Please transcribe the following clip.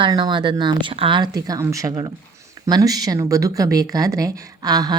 ಕಾರಣವಾದ ಅಂಶ ಆರ್ಥಿಕ ಅಂಶಗಳು. ಮನುಷ್ಯನು ಬದುಕಬೇಕಾದರೆ ಆಹಾರ.